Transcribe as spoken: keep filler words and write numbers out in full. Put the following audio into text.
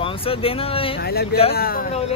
Sponsor देणार आहे. खायला प्यायला.